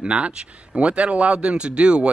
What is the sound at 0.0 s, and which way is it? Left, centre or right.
Speech, right.